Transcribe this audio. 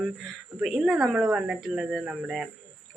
അപ്പോൾ ഇന്ന് നമ്മൾ വന്നിട്ടുള്ളത് നമ്മുടെ